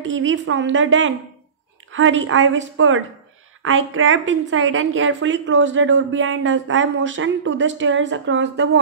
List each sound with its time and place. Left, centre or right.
0.0 s a woman's voice: right